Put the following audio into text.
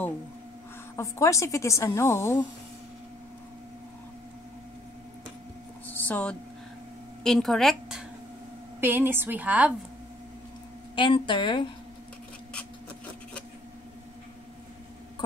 Of course, if it is a no, so incorrect PIN is we have enter.